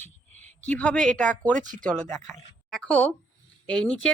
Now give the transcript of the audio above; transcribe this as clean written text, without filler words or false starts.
কিভাবে এটা করেছি চলো দেখাই। দেখো এই নিচের।